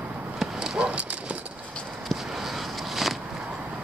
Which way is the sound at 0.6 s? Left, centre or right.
Centre.